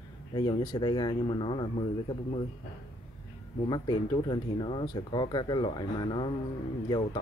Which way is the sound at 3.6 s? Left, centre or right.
Centre.